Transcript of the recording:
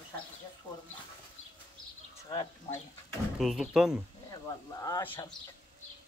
Hatice sorma. Çıkartmayın. Buzluktan mı? Eyvallah akşam.